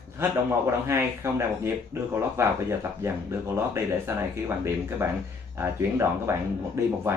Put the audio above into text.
Hết đoạn 1 qua đoạn 2 không đàn một nhịp, đưa câu lót vào. Bây giờ tập dần đưa câu lót đi để sau này khi các bạn đệm, các bạn chuyển đoạn, các bạn đi một vài.